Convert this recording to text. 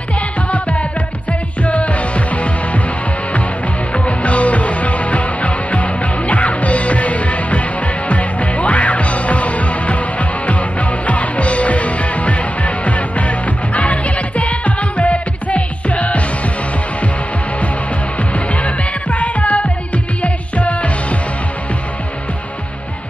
Damn about my bad reputation. Oh no. Not me. Wow. Not me. I don't give a damn about my reputation. I've never been afraid of any deviation.